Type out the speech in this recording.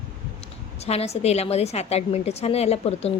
छान असं तेलामध्ये 7-8 मिनटं छान याला परतून.